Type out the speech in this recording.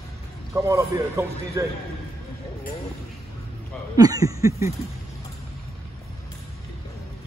Come on up here, Coach DJ.